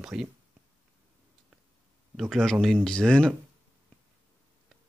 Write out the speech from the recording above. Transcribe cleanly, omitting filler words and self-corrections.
Pris. Donc là j'en ai une dizaine.